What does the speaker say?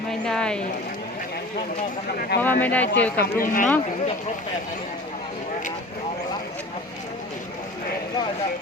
ไม่ได้ เพราะว่าไม่ได้เจอกับลุงเนาะ